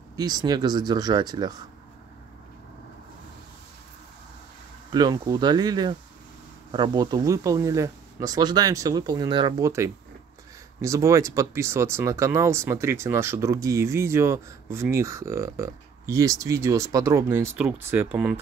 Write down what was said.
и снегозадержателях. Пленку удалили, работу выполнили. Наслаждаемся выполненной работой. Не забывайте подписываться на канал, смотрите наши другие видео. В них есть видео с подробной инструкцией по монтажу.